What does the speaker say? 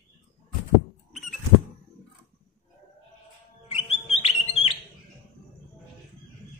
(no speech)